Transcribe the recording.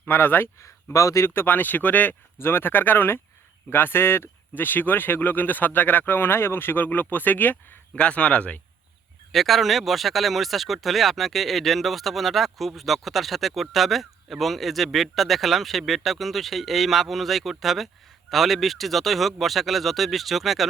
মারা যায় বা অতিরিক্ত পানি শিকড়ে জমে থাকার কারণে গাছের যে শিকড় সেগুলো কিন্তু ছত্রাকের আক্রমণ হয় এবং শিকড়গুলো পচে গিয়ে গাছ মারা যায়। এ কারণে বর্ষাকালে মরিচ চাষ করতে হলে আপনাকে এই ড্রেন ব্যবস্থাপনাটা খুব দক্ষতার সাথে করতে হবে এবং এই যে বেডটা দেখালাম সেই বেডটাও কিন্তু এই মাপ অনুযায়ী করতে হবে। তাহলে বৃষ্টি যতই হোক, বর্ষাকালে যতই বৃষ্টি হোক না কেন।